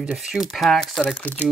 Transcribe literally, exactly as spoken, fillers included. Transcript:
A few packs that I could do.